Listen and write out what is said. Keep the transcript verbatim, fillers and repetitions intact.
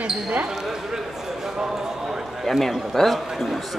Mener du det? Jeg mener ikke at det er positivt.